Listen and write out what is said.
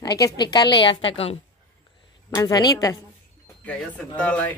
Hay que explicarle hasta con manzanitas. Cayó sentada ahí.